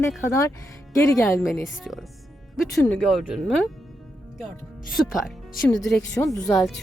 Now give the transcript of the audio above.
Kadar geri gelmeni istiyorum. Bütününü gördün mü? Gördüm. Süper. Şimdi direksiyon düzeltiyorum.